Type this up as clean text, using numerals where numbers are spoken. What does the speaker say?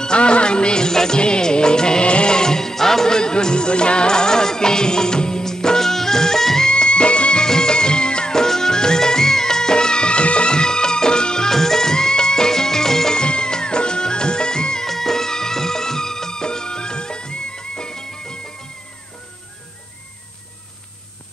आने लगे हैं अब गुनगुना के।